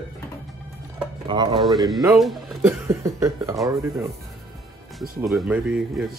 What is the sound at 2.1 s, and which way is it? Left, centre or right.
Speech, centre.